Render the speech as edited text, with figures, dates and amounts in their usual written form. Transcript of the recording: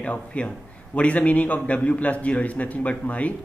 Of here. What is the meaning of W plus 0? Is nothing but my